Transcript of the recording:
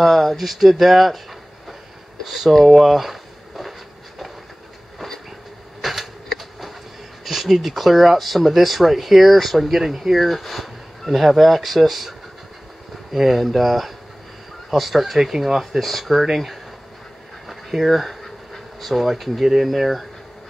Just did that. So just need to clear out some of this right here so I can get in here and have access. And I'll start taking off this skirting here so I can get in there.